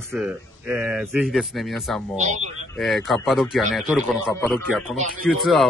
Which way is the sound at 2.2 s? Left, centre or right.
Right.